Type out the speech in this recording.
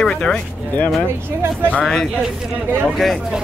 Right there, right? Yeah, man. All right. Okay.